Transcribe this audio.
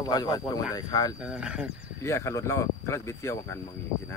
เราจะว่าจงใจค่าเรียกค่ารถเรา ก็เราจะไปเที่ยวกันหม่องนี้สินะ